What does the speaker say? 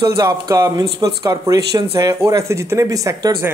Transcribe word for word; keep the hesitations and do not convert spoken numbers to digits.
आपका municipal corporation है और ऐसे जितने भी सेक्टर्स हैं।